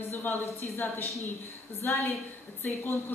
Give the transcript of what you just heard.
Організували в цій затишній залі цей конкурс.